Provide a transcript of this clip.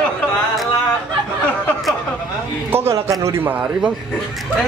Galak. Kok galakan lu di mari, Bang?